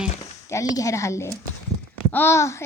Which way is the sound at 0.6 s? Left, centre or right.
Left.